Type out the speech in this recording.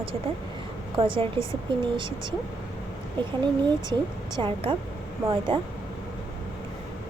মজাদার গজার রেসিপি নিয়ে এসেছি। এখানে নিয়েছি 4 কাপ ময়দা।